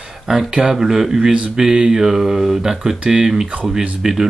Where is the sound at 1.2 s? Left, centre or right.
Right.